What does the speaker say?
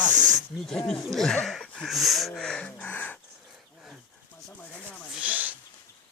มีแค่นี้ มาทำไมทำท่าใหม่ดิ